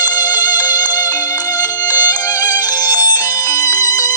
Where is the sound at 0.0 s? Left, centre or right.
Left.